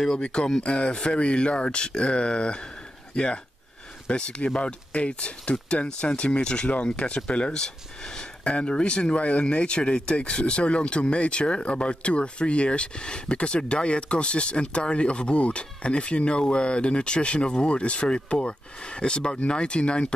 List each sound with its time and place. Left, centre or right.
0.0 s speech: centre
4.1 s speech: left
7.6 s speech: centre